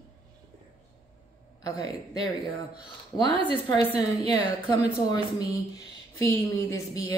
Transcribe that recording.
Okay, there we go. Why is this person, yeah, coming towards me, feeding me this BS?